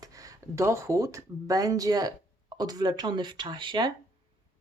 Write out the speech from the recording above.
Dochód będzie odwleczony w czasie.